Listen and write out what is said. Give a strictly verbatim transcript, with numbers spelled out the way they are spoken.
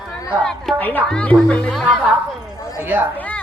అయినా నీకు పెళ్ళైనాదా? అయ్యా.